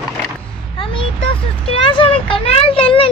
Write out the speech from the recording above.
Amiguitos, suscríbanse a mi canal, denle.